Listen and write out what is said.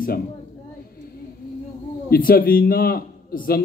І ця війна за